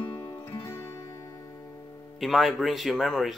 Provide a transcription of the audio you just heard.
It might bring you memories.